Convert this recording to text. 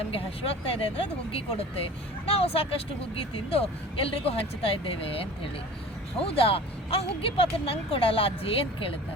ನಮಗೆ ಹಸಿವಾಗ್ತಾ ಇದೆ ಅಂದರೆ ಅದು ಹುಗ್ಗಿ ಕೊಡುತ್ತೆ, ನಾವು ಸಾಕಷ್ಟು ಹುಗ್ಗಿ ತಿಂದು ಎಲ್ರಿಗೂ ಹಂಚ್ತಾ ಇದ್ದೇವೆ ಅಂಥೇಳಿ. ಹೌದಾ, ಆ ಹುಗ್ಗಿ ಪಾತ್ರೆ ನಂಗೆ ಕೊಡಲ್ಲ ಅಜ್ಜಿ ಅಂತ ಕೇಳುತ್ತೆ.